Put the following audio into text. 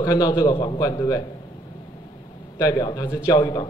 看到这个皇冠，对不对？代表它是教育榜。